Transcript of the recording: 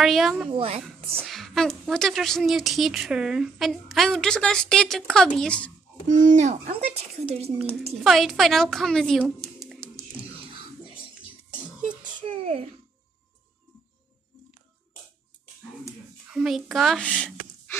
Mariam? What? What if there's a new teacher? I'm just gonna stay at the cubbies. No, I'm gonna check if there's a new teacher. Fine, fine, I'll come with you. There's a new teacher. Oh my gosh.